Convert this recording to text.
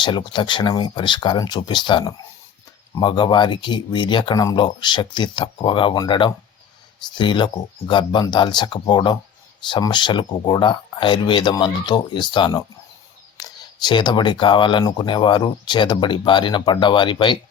సమస్యలకు తక్షణమే పరిష్కారం చూపిస్తాను. మగవారికి వీర్యకణంలో శక్తి తక్కువగా ఉండడం, స్త్రీలకు గర్భం దాల్చకపోవడం సమస్యలకు కూడా ఆయుర్వేద మందుతో ఇస్తాను. చేతబడి కావాలనుకునేవారు, చేతబడి బారిన పడ్డవారిపై.